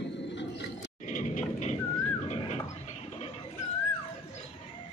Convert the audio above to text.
(no speech)